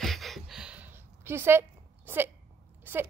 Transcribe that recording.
Can you sit? Sit. Sit.